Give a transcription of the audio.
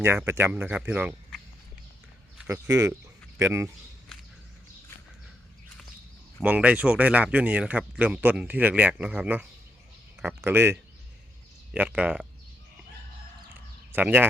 ยาประจำนะครับ พี่น้อง ก็คือเป็น มองได้โชคได้ลาบอยู่นี่นะครับ เริ่มต้นที่แรกๆนะครับเนาะ ครับก็เลย อยากกะ สัญญา